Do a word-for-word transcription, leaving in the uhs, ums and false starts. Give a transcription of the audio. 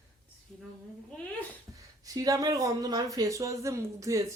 সিরামের গন্ধ না, আমি ফেস ওয়াশ দিয়ে মুখ ধুয়েছি।